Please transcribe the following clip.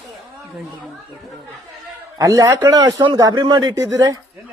ಅಲ್ಲಿ ಯಾಕಣ ಅಷ್ಟೊಂದು ಗಾಬರಿ ಮಾಡಿ ಇಟ್ಟಿದ್ದೀರಿ?